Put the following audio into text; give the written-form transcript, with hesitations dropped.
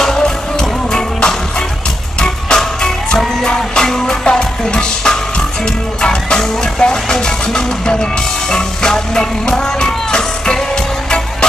Tell me, are you a bad fish too? Are you a bad fish too? But I ain't got no money to spend.